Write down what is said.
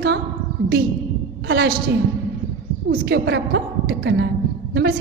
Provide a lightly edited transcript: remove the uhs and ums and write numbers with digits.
का D LSTM, उसके ऊपर आपको टिक करना है। नंबर।